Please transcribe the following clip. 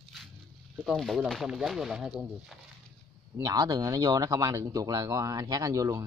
Cái con bự làm sao mình dám vô là hai con được. Nhỏ từ nó vô nó không ăn được con chuột là con anh khác anh vô luôn.